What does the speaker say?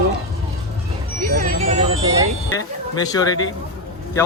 Meesho ready.